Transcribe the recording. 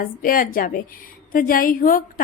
আসবে আর যাবে। তো যাই হোক।